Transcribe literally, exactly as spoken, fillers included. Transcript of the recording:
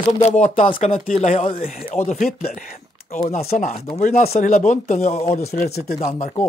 Som det var att danskarna inte gillade Adolf Hitler och nassarna. De var ju nassar hela bunten, Adolf i Danmark också.